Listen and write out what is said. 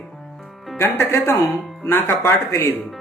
గంట క్రితం నాకు ఆ పాట తెలియదు.